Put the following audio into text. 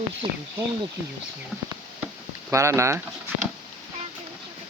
করছে কি? কোন কি করছে? ভাড়া না।